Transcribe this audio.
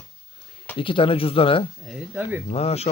İki tane cüzdan ha. Tabii. Maşallah.